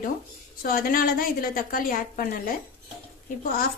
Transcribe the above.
So அதனால தான் இதில் தக்காளி ஆட் பண்ணலை. இப்போ ஆஃப்